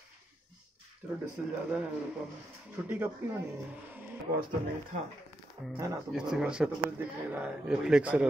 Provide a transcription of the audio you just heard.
चलो डिस्टल ज़्यादा है और कम। छुट्टी कब की होनी है? कॉज तो नहीं था, है ना? तो मगर वैसा तो कुछ दिख नहीं रहा है। ये फ्लेक्सर।